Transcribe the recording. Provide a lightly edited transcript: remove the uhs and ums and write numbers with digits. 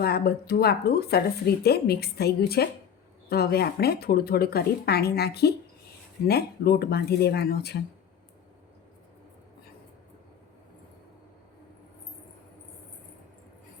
આ બધું આપણું સરસ રીતે મિક્સ થઈ ગયું છે. તો હવે આપણે થોડું થોડું કરી પાણી નાખી અને લોટ બાંધી દેવાનો છે.